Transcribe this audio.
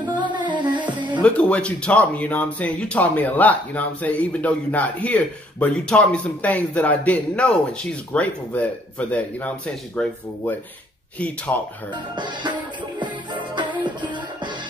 Look at what you taught me, you know what I'm saying? You taught me a lot, you know what I'm saying? Even though you're not here, but you taught me some things that I didn't know, and she's grateful for that, you know what I'm saying? She's grateful for what he taught her.